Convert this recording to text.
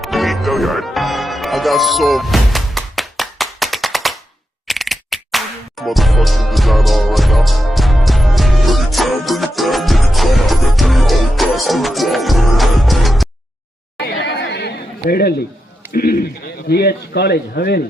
I got so motherfucking design on right now. Bring it down, bring it down, make it clap. I got three whole thoughts, new guap. ರೈಡಲ್ಲಿ GH college Haveri.